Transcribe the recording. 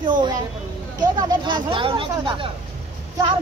प्यो ऐ, केह् गल्ल ऐ, फैसला निं करी सकदा? चार।